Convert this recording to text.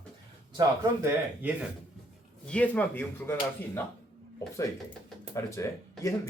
자, 그런데 얘는 2에서만 미분 불가능할 수 있나? 없어, 이게. 알았지? 2에서는.